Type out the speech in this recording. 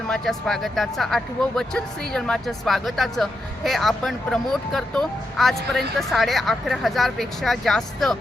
जन्माच्या स्वागताचं, आठवं वचन स्त्री जन्माच्या स्वागताचं हे आपण प्रमोट करतो. आजपर्यंत 11,500पेक्षा जास्त.